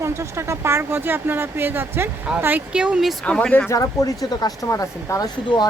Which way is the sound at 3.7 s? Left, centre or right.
Left.